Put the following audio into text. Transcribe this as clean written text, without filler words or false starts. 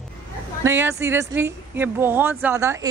नहीं यार सीरियसली ये बहुत ज़्यादा।